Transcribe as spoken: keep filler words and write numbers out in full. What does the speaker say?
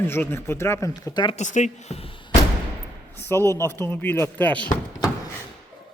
Жодних подряпин, потертостей. Салон автомобіля теж.